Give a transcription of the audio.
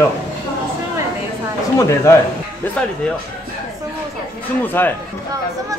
24살. 24살. 몇 살이세요? 20살. 20살.